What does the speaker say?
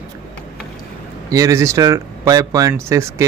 ये रजिस्टर 5.6 के